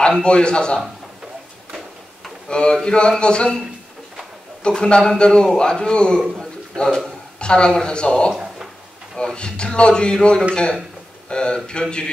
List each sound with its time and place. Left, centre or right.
0.2 s a man's voice: left
2.4 s a man's voice: left
4.6 s a man's voice: left
6.4 s a sound: centre
7.3 s a man's voice: left